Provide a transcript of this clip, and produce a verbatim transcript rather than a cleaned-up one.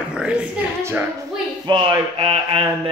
Really good, Jack. Five, uh, and.